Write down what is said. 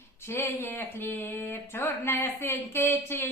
Чи є хліб чорнесенький, чи